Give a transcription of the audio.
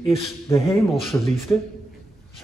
Is de hemelse liefde.